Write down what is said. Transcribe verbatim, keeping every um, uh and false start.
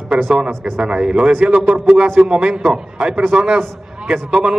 Personas que están ahí. Lo decía el doctor Puga hace un momento, hay personas que se toman un